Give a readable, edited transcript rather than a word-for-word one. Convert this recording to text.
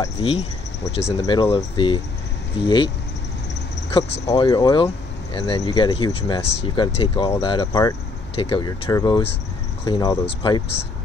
V, which is in the middle of the V8, cooks all your oil, and then you get a huge mess. You've got to take all that apart, take out your turbos, clean all those pipes.